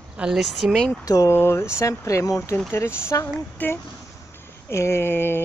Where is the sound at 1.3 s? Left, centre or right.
Left.